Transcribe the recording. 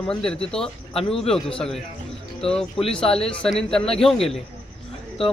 मंदिर तिथं आम्ही उभे होतो सगळे. तर पोलीस आले, सनीन त्यांना घेऊन गेले. तर.